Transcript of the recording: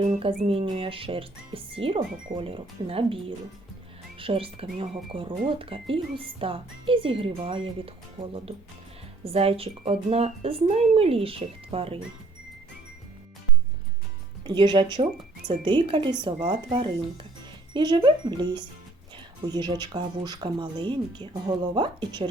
Тваринка змінює шерсть з сірого кольору на білу. Шерстка в нього коротка і густа і зігріває від холоду. Зайчик одна з наймиліших тварин. Їжачок – це дика лісова тваринка і живе в лісі. У їжачка вушка маленькі, голова і